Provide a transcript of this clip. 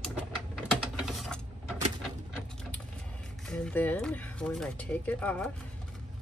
And then when I take it off,